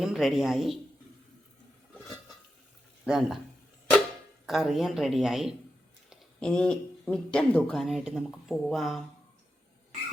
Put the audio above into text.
റെഡിയായി. ഇതണ്ട, കറിയും റെഡിയായി. ഇനി മിറ്റം തൂക്കാനായിട്ട് നമുക്ക് പോവാം.